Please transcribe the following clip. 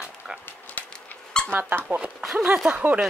なんかまた掘る。また掘る。